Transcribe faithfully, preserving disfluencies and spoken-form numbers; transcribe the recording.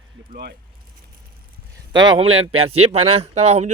เรียบร้อย แต่ว่าผมเรียนแปดสิบพะนะ แต่ว่าผม